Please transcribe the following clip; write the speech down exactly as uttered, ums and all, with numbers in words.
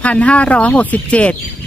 พันห้าร้อยหกสิบเจ็ด